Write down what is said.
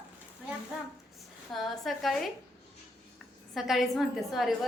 सकाळीच म्हणते, सॉरी.